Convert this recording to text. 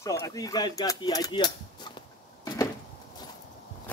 So I think you guys got the idea.